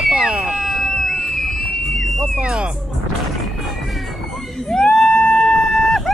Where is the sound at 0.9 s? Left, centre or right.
Centre.